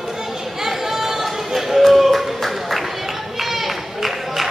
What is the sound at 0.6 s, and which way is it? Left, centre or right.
Chatter, centre.